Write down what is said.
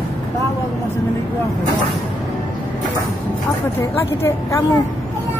Tahu aku masih ngene iku apa? Apa, Dek? Lagi, Dek, kamu.